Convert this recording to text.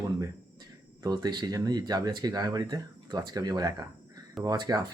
বুনবে। তো সেই জন্যই যাবে আজকে গ্রামের বাড়িতে। তো আজকে আমি আবার একা। তো বাবা আজকে।